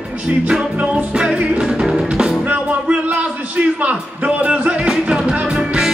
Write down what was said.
She jumped on stage. Now I realize that she's my daughter's age. I'm having a